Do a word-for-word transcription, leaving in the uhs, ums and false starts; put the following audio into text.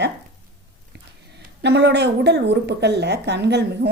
நம்மளுடைய உடல் உறுப்புகளில் கண்கள் மிகவும்.